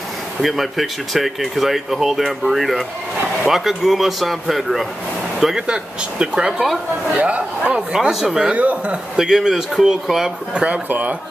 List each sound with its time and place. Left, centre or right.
0.4 s speech: centre; by 7.7 s right
7.7 s speech: centre
8.5 s speech: right
9.1 s speech: centre
10.5 s speech: right